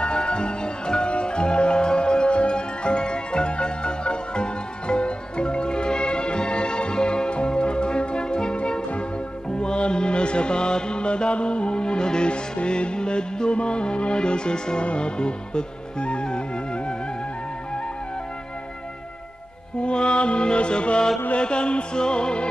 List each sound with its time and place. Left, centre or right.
0.0 s music: left
19.8 s music: left